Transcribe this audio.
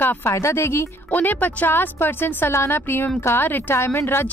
का फायदा देगी। उन्हें 50% सालाना प्रीमियम का रिटायरमेंट।